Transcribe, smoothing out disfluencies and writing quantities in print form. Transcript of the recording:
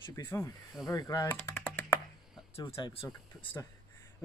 Should be fine. I'm very glad that tool table so I could put stuff.